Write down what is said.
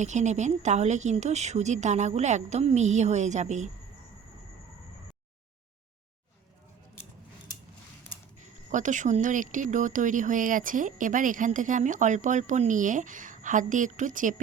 মেখে নেবেন, তাহলে কিন্তু সুজির দানাগুলো একদম মিহি হয়ে যাবে। কত সুন্দর একটি ডো তৈরি হয়ে গেছে। এবার এখান থেকে আমি অল্প অল্প নিয়ে হাত দিয়ে একটু চেপে।